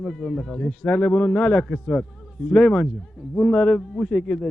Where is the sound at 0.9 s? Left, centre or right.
Left.